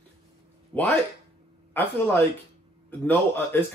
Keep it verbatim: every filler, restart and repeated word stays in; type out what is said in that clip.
Why? I feel like no, uh, it's.